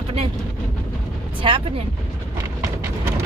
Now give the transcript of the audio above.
Happening. It's happening.